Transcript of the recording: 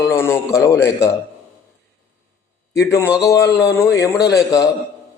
కలవలేక, ఇటు మగవాళ్ళలోనూ ఇమడలేక.